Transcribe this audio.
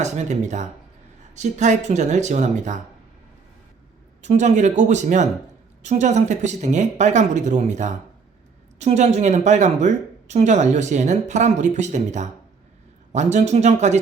하시면 됩니다. C타입 충전을 지원합니다. 충전기를 꼽으시면 충전 상태 표시 등에 빨간불이 들어옵니다. 충전 중에는 빨간불, 충전 완료 시에는 파란불이 표시됩니다. 완전 충전까지.